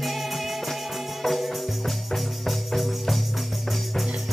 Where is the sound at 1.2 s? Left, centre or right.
Centre.